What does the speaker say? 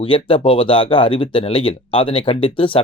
உயர்த்தப் போவதாக அறிவித்த நிலையில் அதனை கண்டித்து.